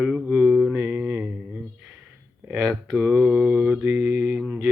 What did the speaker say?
ফাল্গুনে এতদিন।